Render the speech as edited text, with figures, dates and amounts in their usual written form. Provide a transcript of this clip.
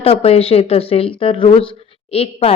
अपयश येत असेल तर रोज एक.